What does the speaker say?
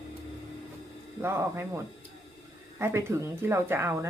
เลาะออกให้หมด ให้ไปถึงที่เราจะเอานะ